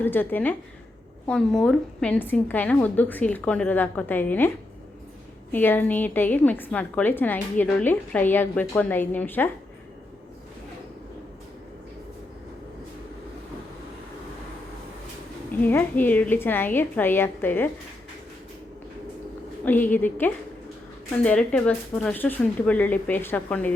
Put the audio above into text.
ಅದ್ರ ಜೊತೆನೇ ಒಂದು 3 ಮೆಣಸಿನ್ಕಾಯಿನ ಉದ್ದಕ್ಕೆ ಸೀಳ್ಕೊಂಡಿರೋದು ಹಾಕ್ಕೋತಾ ಇದ್ದೀನಿ. ಈಗೆಲ್ಲ ನೀಟಾಗಿ ಮಿಕ್ಸ್ ಮಾಡ್ಕೊಳ್ಳಿ. ಚೆನ್ನಾಗಿ ಈರುಳ್ಳಿ ಫ್ರೈ ಆಗಬೇಕು ಒಂದು 5 ನಿಮಿಷ. ಈಗ ಈರುಳ್ಳಿ ಚೆನ್ನಾಗಿ ಫ್ರೈ ಆಗ್ತಾಯಿದೆ. ಈಗ ಇದಕ್ಕೆ ಒಂದು 2 ಟೇಬಲ್ ಸ್ಪೂನಷ್ಟು ಶುಂಠಿ ಬೆಳ್ಳುಳ್ಳಿ ಪೇಸ್ಟ್ ಹಾಕ್ಕೊಂಡಿದ್ದೀನಿ.